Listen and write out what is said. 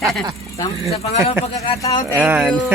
Sa pangalawang pagkakataon, thank you.